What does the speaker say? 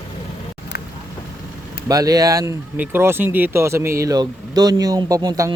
Bale yan, may crossing dito sa may ilog. Doon yung papuntang